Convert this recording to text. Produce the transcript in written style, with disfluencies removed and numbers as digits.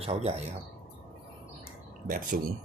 เช้าใหญ่ครับ แบบสูง